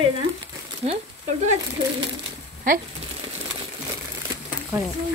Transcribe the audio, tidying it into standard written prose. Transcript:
ん？これ。